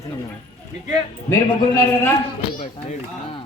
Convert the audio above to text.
మీరు ముగ్గురు ఉన్నారు కదా.